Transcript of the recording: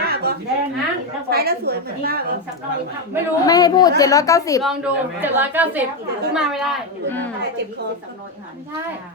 ฮะ ใช้แล้วสวยเหมือนป้าเหรอ ไม่รู้ ไม่ให้พูด790 ลองดู790ขึ้นมาไม่ได้ เจ็บคอ ไม่ใช่